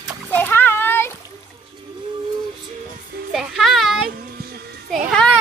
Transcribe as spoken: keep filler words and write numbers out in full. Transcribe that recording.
Say hi. Say hi. Say hi.